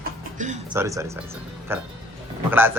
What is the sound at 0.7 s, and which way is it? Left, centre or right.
Speech, centre.